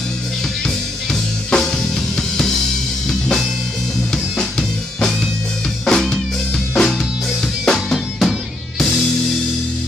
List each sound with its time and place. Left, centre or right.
1.5 s drum kit: centre
3.1 s music: centre